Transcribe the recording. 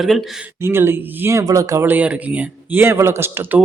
நீங்கள் ஏன் இவ்வளோ கவலையாக இருக்கீங்க, ஏன் இவ்வளோ கஷ்டத்தோடு?